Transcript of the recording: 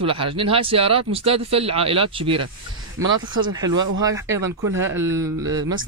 ولا حرج، لأن هاي سيارات مستهدفه للعائلات كبيرة. مناطق خزن حلوة، وهاي أيضا كلها المسند.